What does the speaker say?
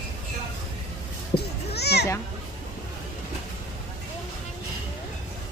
那这样。